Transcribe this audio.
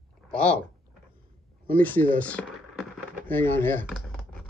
Wow. Let me see this. Hang on here.